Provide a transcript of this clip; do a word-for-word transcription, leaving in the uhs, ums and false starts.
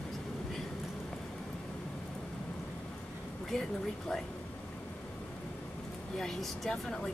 We'll get it in the replay. Yeah, he's definitely.